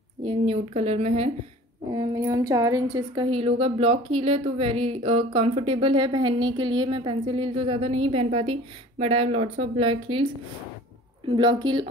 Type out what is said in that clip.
ये nude colour में है। मिनिमम 4 इंच इसका हील होगा। ब्लॉक हील है तो वेरी कंफर्टेबल है पहनने के लिए। मैं पेंसिल हील तो ज़्यादा नहीं पहन पाती, but I have lots of black heels. Block heel.